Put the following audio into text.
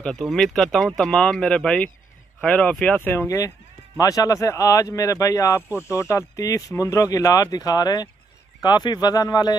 तो उम्मीद करता हूँ तमाम मेरे भाई खैर आफियत से होंगे। माशाल्लाह से आज मेरे भाई आपको टोटल 30 मुंदरों की लाट दिखा रहे हैं। काफ़ी वज़न वाले।